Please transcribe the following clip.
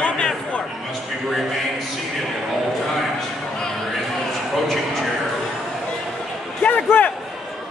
On mat 4. You must remain seated at all times when you're in the coaching chair. Get a grip.